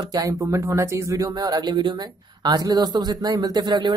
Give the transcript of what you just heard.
और क्या इंप्रूवमेंट होना चाहिए इस वीडियो में और अगले वीडियो में। आज के लिए दोस्तों बस इतना ही, मिलते हैं फिर अगले।